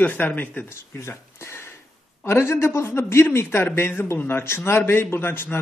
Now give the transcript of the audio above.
Göstermektedir. Güzel. Aracın deposunda bir miktar benzin bulunan Çınar Bey, buradan Çınar